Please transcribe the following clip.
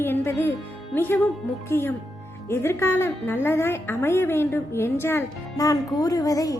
என்பது மிகவும் முக்கியம். எதிர்காலம் நல்லதாய் அமைய வேண்டும் என்றால் நான் கூறுவதை